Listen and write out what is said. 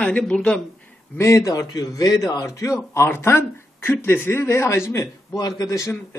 Yani burada M de artıyor, V de artıyor. Artan kütlesi ve hacmi. Bu arkadaşın